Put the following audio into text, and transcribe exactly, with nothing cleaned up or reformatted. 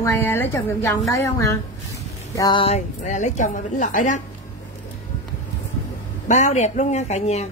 Ngoài lấy chồng vòng vòng đây không à? Rồi, vậy là lấy chồng ở Vĩnh Lợi đó. Bao đẹp luôn nha cả nhà.